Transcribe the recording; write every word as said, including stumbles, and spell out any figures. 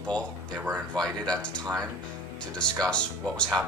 They were invited at the time to discuss what was happening.